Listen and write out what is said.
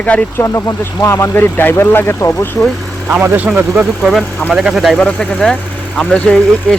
গাড়ির 5450 মহামান গাড়ির ড্রাইভার লাগে তো অবশ্যই আমাদের সঙ্গে যোগাযোগ করবেন। আমাদের কাছে ড্রাইভার আছে, কিন্তু আমরা এই।